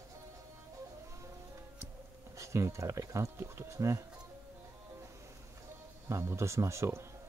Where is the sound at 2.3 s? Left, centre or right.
Right.